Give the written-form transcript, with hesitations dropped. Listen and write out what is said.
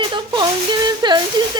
더 번개맨 변신.